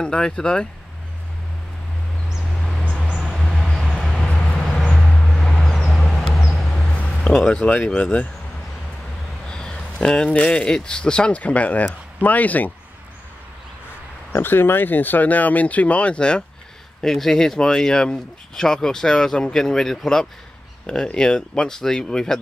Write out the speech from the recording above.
Day today. Oh, there's a ladybird there. And yeah, it's the sun's come out now. Amazing. Absolutely amazing. So now I'm in two minds now. You can see here's my charcoal cells I'm getting ready to put up. You know, once we've had